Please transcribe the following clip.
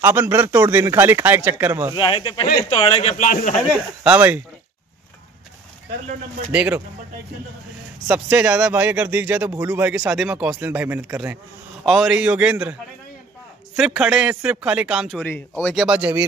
अपन व्रत तोड़ देन खाली खाए के चक्कर में। रहे थे पहले तोड़े के प्लान रहे। हाँ भाई, देख रहे हो, सबसे ज्यादा भाई अगर दिख जाए तो भोलू भाई के शादी में कौशलेंद्र भाई मेहनत कर रहे हैं और ये योगेंद्र सिर्फ खड़े हैं, सिर्फ खाली काम चोरी। और एक बाद जयवीर।